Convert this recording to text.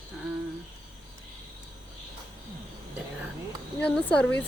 ഇനി ഒന്ന് സർവീസ്.